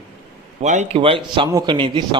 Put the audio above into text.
வாய்க்கு வாய் சமூக நீதி.